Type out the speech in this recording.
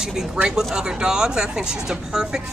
She'd be great with other dogs. I think she's the perfect